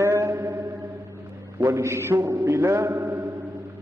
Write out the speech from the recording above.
وللشرب لا.